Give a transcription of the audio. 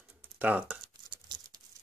Tak.